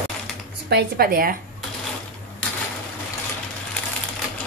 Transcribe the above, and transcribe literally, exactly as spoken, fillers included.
Supaya cepat ya.